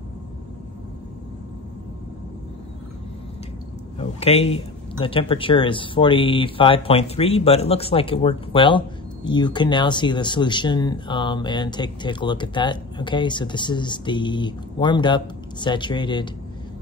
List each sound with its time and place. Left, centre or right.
4.0 s a man's voice: centre